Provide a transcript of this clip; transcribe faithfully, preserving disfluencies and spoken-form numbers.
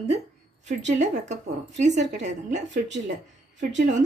வந்து ஃப்ரிட்ஜில் வைக்க போகிறோம். ஃப்ரீசர் கிடையாதுங்களா, ஃப்ரிட்ஜில் ஃப்ரிட்ஜில் வந்து.